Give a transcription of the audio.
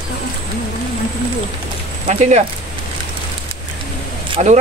Mancing dia. Ada.